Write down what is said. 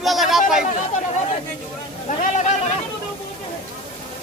लगा पाइप। लगा लगा लगा।